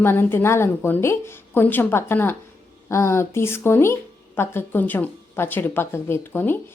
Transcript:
మనం తినాలనుకోండి, కొంచెం పక్కన తీసుకొని పక్కకు కొంచెం పచ్చడి పక్కకు పెట్టుకొని.